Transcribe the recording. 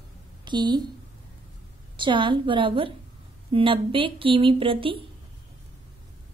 की चाल बराबर 90 किमी प्रति।